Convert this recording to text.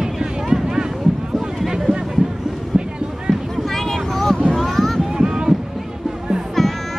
ขึ้นไม้เรนโบว์พร้อม